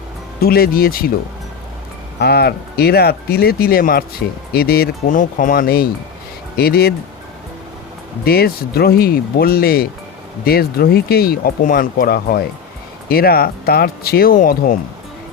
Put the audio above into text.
তুলে দিয়েছিল, আর এরা তিলে তিলে মারছে। এদের কোনো ক্ষমা নেই। এদের দেশদ্রোহী বললে দেশদ্রোহীকেই অপমান করা হয়। এরা তার চেয়েও অধম।